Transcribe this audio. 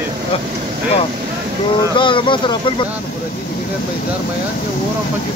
نو دا زما سره خپل. خو راځي چې ډېر مزیدار میان دی، اور هم پکې.